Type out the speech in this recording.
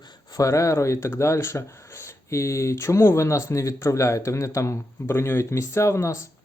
Ферреро і так далі. І чому ви нас не відправляєте? Вони там бронюють місця в нас.